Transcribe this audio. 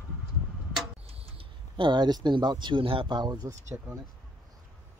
All right, it's been about 2.5 hours. Let's check on it.